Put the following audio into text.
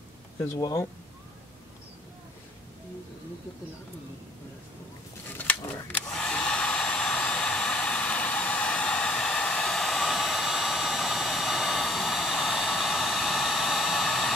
As well.